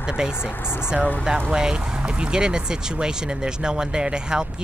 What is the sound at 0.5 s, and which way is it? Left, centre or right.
Speech, left.